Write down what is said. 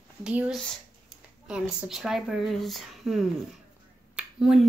Views and subscribers. 1.